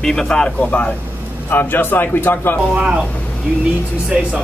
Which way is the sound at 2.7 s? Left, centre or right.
Centre.